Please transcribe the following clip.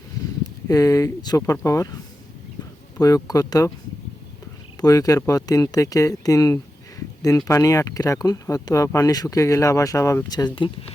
এই super power প্রয়োগ করতে, প্রয়োগের পর 3 থেকে 3 দিন পানি আটকে রাখুন, অথবা পানি শুকিয়ে গেলে আবার স্বাভাবিক সেচ দিন।